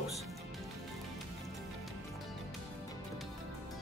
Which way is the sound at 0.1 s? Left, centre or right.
Centre.